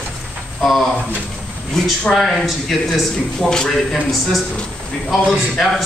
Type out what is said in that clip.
We trying to get this incorporated in the system. All those after